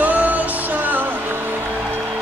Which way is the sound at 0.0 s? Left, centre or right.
Right.